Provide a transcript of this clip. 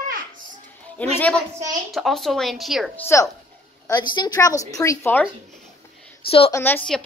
And was able to also land here. So, this thing travels pretty far. So, unless you